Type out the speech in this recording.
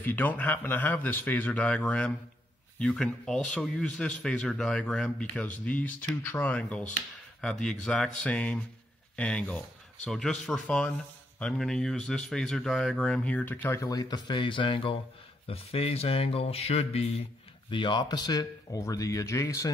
If you don't happen to have this phasor diagram, you can also use this phasor diagram because these two triangles have the exact same angle. So just for fun, I'm going to use this phasor diagram here to calculate the phase angle. The phase angle should be the opposite over the adjacent.